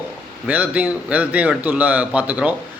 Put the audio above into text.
வேதத்தையும் எடுத்து உள்ள பார்த்துக்கிறோம்.